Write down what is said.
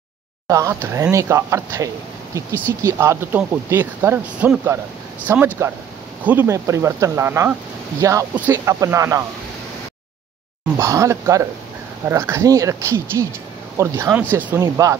साथ रहने का अर्थ है कि किसी की आदतों को देखकर, सुनकर, समझकर खुद में परिवर्तन लाना या उसे अपनाना। संभाल कर रखी चीज और ध्यान से सुनी बात।